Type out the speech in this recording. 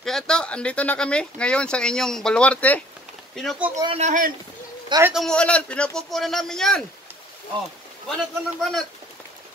Kaya ito, andito na kami ngayon sa inyong baluarte. Pinupupo na namin. Kahit umuulan, pinupupo na namin yan. Oh, banat lang ng banat.